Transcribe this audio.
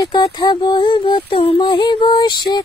কথা বলবো তোমায় বসে।